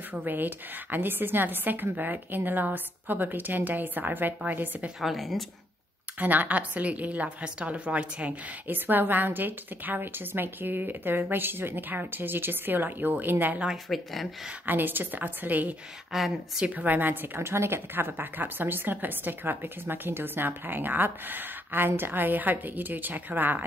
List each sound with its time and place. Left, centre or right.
0.1 s speech: right
5.0 s speech: centre
6.1 s a woman's voice: right
8.6 s a woman's voice: right
13.8 s speech: centre
14.7 s speech: right
16.1 s speech: centre
16.6 s speech: right
17.4 s speech: right